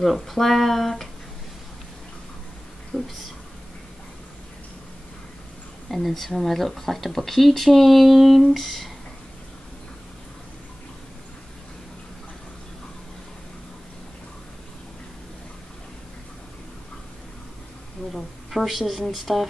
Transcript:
Little plaque. Oops. And then some of my little collectible keychains. Little purses and stuff.